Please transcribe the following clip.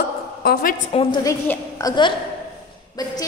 Of its own. तो देखिए, अगर बच्चे